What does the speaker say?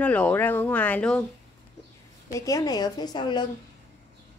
Nó lộ ra ở ngoài luôn. Dây kéo này ở phía sau lưng.